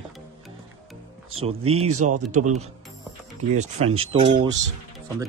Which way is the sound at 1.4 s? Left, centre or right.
Centre.